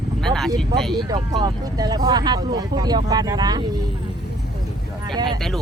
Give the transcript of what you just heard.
มันน่าชื่นใจ บ่ผิดดอกพ่อ คือแต่ละ พ่อฮักลูกผู้เดียวกันนะ อยากให้แต่ลูก